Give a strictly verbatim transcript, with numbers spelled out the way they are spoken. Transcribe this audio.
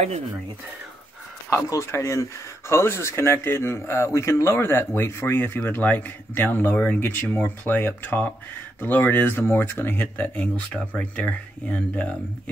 Underneath. Hot and cold's tied in. Hose is connected, and uh, we can lower that weight for you if you would like, down lower, and get you more play up top. The lower it is, the more it's gonna hit that angle stop right there. And um,